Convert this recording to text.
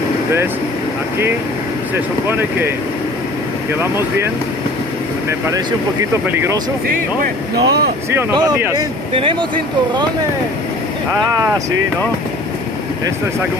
Entonces, aquí se supone que vamos bien. Me parece un poquito peligroso, ¿no? Sí, pues, no. ¿Sí o no, Matías? Bien. Tenemos cinturones. Ah, sí, ¿no? Esto está como